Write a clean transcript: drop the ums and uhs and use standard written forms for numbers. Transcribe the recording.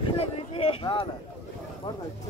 Bəli.